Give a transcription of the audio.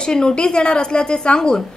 अशी नोटीस देणार असल्याचे सांगून.